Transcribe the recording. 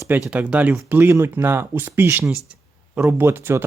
І так далі вплинуть на успішність роботи цього.